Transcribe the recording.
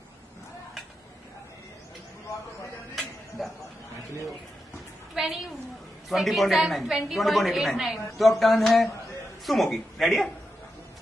20.89, 20.89। तो अब टर्न है सुमो की। रेडी है?